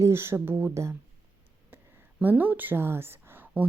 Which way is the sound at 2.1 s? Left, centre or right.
Centre.